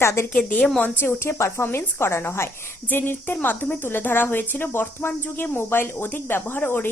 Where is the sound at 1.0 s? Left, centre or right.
Left.